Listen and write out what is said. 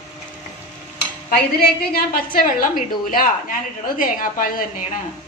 അപ്പം ഇതിലേക്ക് ഞാൻ പച്ചവെള്ളം ഇടൂല, ഞാൻ ഇടുന്നത് തേങ്ങാപ്പാൽ തന്നെയാണ്.